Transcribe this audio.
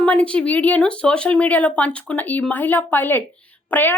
సంబంధించి వీడియోను సోషల్ మీడియాలో పంచుకున్న ఈ మహిళా పైలట్.